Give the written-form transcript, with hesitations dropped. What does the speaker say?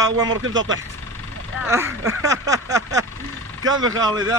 أول ما ركبتها طحت. كم يا خالد؟